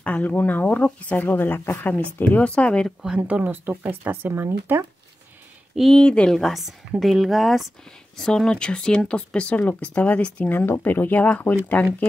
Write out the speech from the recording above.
Algún ahorro, quizás lo de la caja misteriosa, a ver cuánto nos toca esta semanita. Y del gas son 800 pesos lo que estaba destinando, pero ya bajó el tanque.